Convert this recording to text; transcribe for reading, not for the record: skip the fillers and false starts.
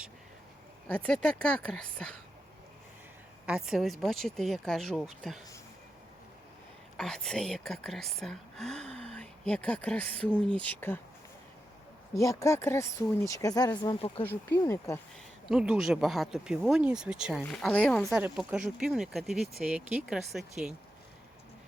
А це така краса. А це ось, бачите, яка жовта. А це яка краса. Ай, яка красунечка. Яка красунечка. Зараз вам покажу півника. Ну, дуже багато півоній, звичайно. Але я вам зараз покажу півника. Дивіться, який красотень.